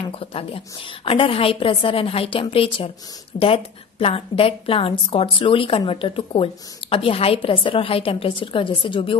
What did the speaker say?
होता गया। Under high pressure and high temperature dead plants got slowly converted to coal. अब ये high pressure और हाई temperature की वजह से जो भी